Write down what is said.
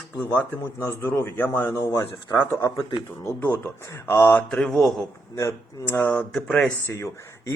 Впливатимуть на здоров'я. Я маю на увазі втрату апетиту, нудоту, тривогу, депресію. І